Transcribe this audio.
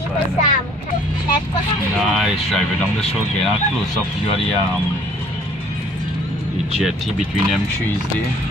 Nice, driving down the shore again. A close up view of the jetty between them trees there.